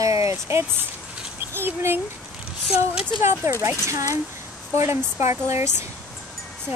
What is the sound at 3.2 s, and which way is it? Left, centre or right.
Speech, right.